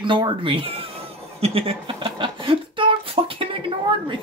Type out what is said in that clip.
Ignored me. The dog fucking ignored me.